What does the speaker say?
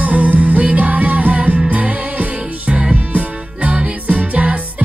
We gotta have patience. Love isn't just.